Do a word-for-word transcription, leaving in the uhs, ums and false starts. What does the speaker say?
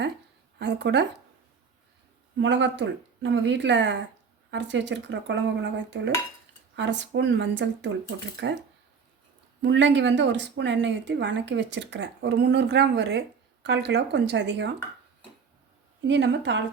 அது கூட மிளகாத்தூள், நம்ம வீட்டில் அரைச்சி வச்சுருக்கிற குழம்பு மிளகாத்தூள், அரை ஸ்பூன் மஞ்சள் தூள் போட்டிருக்கேன். முள்ளங்கி வந்து ஒரு ஸ்பூன் எண்ணெய் ஊற்றி வணக்கி வச்சுருக்கிறேன். ஒரு முந்நூறு கிராம் வரும், கால் கிலோ கொஞ்சம் அதிகம். இனி நம்ம தாளி.